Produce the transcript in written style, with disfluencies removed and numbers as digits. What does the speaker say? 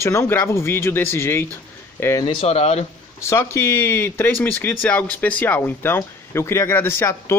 Eu não gravo vídeo desse jeito, nesse horário. Só que 3 mil inscritos é algo especial, então eu queria agradecer a todos.